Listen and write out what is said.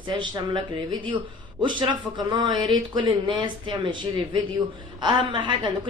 تنساش تعمل like للفيديو واشتراك في القناة، يا ريت كل الناس تعمل share للفيديو. اهم حاجة ان كل.